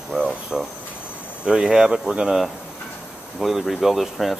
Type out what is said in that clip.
Well. So there you have it. We're going to completely rebuild this